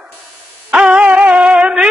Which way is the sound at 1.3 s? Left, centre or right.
Right.